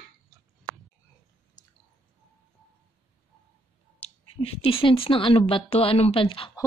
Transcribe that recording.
50 cents ng ano ba to? Anong pan?